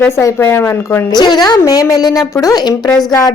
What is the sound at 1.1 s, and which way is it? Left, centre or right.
A woman's voice, left.